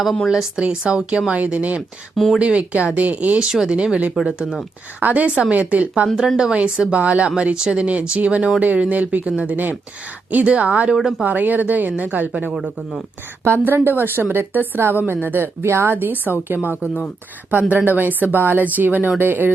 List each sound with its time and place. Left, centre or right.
0.3 s speech: centre
2.1 s speech: centre
2.4 s speech: right
3.4 s speech: centre
6.1 s speech: centre; by 12.5 s right
13.4 s speech: right
14.8 s speech: right
17.7 s speech: right